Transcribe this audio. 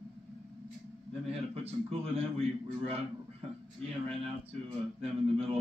Then they had to put some coolant in. We ran, Ian ran out to them in the middle.